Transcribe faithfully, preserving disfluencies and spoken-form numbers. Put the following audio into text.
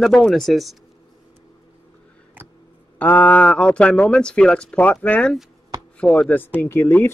The bonuses. Uh, all-time moments, Felix Potvin for the Stinky Leafs.